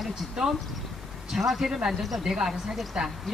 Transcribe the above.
짓던 장학회를 만들던 내가 알아서 하겠다.